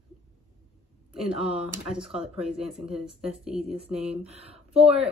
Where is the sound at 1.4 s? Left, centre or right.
Centre.